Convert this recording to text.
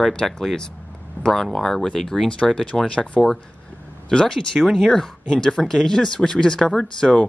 Technically, it's brown wire with a green stripe that you want to check for. There's actually two in here in different gauges, which we discovered. So